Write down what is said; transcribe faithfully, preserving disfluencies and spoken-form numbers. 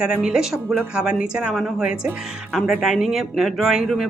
মিলে সবগুলো খাবার নিচে নামানো হয়েছে। আমরা ডাইনিংয়ে, ড্রয়িং রুমে।